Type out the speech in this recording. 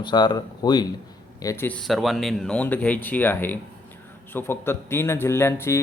होईल, याची सर्वांनी नोंद घ्यायची आहे. सो फक्त तीन जिल्ह्यांची.